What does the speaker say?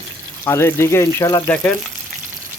আর এদিকে ইনশাল্লাহ দেখেন।